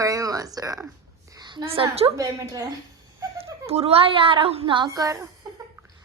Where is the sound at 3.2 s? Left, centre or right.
Centre.